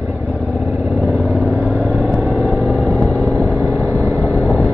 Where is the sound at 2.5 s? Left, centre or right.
Left.